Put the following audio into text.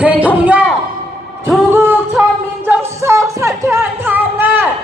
대통령 조국 전 민정수석 사퇴한 다음날.